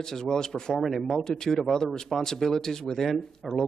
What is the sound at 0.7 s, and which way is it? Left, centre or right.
Speech, centre.